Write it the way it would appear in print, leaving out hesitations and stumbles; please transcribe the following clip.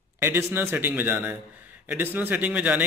Additional setting में जाना है। एडिशनल सेटिंग में जाने